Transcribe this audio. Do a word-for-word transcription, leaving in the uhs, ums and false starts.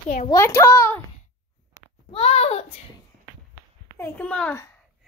Yeah, what? What? Hey, come on.